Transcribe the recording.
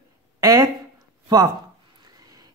F, F.